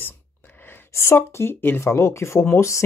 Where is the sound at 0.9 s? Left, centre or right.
Left.